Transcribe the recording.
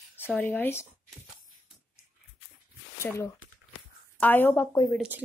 Sorry guys. चलो I hope आपको ये वीडियो अच्छी।